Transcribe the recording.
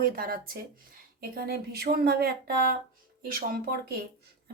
হয়ে দাঁড়াচ্ছে। এখানে ভীষণভাবে একটা এই সম্পর্কে।